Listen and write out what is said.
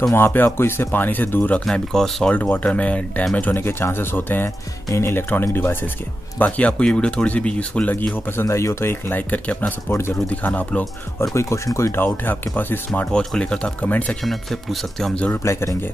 तो वहाँ पे आपको इसे पानी से दूर रखना है, because salt water में डैमेज होने के चांसेस होते हैं इन इलेक्ट्रॉनिक डिवाइसेस के। बाकी आपको ये वीडियो थोड़ी सी भी यूज़फुल लगी हो, पसंद आई हो तो एक लाइक करके अपना सपोर्ट ज़रूर दिखाना आप लोग। और कोई क्वेश्चन, कोई डाउट है आपके पास इस स्मार्ट वॉच को लेकर तो आप कमेंट सेक्शन में हमसे पूछ सकते हो, हम ज़रूर रिप्लाई करेंगे।